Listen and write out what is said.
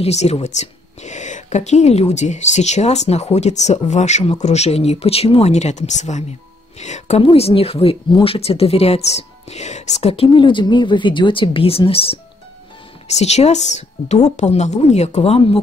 Анализировать, какие люди сейчас находятся в вашем окружении, почему они рядом с вами, кому из них вы можете доверять, с какими людьми вы ведете бизнес. Сейчас до полнолуния к вам